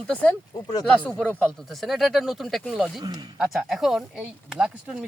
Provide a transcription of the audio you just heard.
তুলতেছেন, plus উপরেও ফল তুলতেছেন। এটা একটা নতুন টেকনোলজি। আচ্ছা, এখন এই ব্ল্যাক স্টোন।